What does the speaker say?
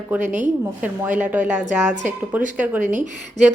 করে নেই, মুখের ময়লা টয়লা যা আছে একটু পরিষ্কার করে নিই। যেহেতু।